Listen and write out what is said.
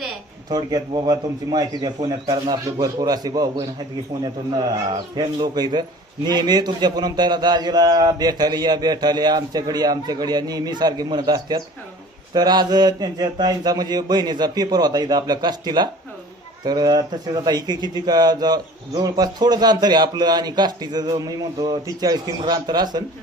थोडक्यात बाबा तुमची माहिती द्या पुण्यात, कारण आपले भरपूर असे भाऊ बहीण आहेत की पुण्यातून फॅन लोक इथं नेहमी तुमच्या पूनम ताईला दाजीला भेटायला या, भेटायला या, आमच्याकडे या, आमच्याकडे या नेहमी सारखे म्हणत असतात. तर आज त्यांच्या ताईंचा म्हणजे बहिणीचा पेपर होता इथं आपल्या काष्टीला. तर तसेच आता इथे किती का जवळपास थोडंच अंतर आहे आपलं आणि काष्टीचं जवळ मी म्हणतो 30-40 किलोमीटर अंतर असेल.